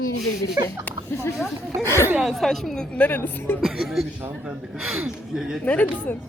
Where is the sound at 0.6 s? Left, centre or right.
Right.